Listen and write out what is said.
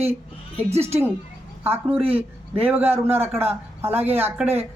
Existing Akunuri దేవగారు ఉన్నారు అక్కడ. అలాగే అక్కడే.